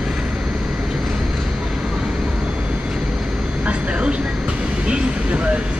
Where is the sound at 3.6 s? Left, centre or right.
Right.